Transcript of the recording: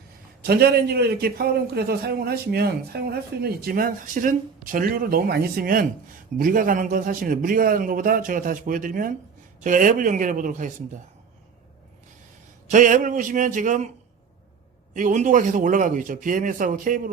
전자레인지를 이렇게 파워 뱅크에서 사용을 하시면 사용을 할 수는 있지만 사실은 전류를 너무 많이 쓰면 무리가 가는 건 사실입니다. 무리가 가는 것보다 제가 다시 보여드리면 제가 앱을 연결해 보도록 하겠습니다. 저희 앱을 보시면 지금 이 온도가 계속 올라가고 있죠. BMS하고 케이블.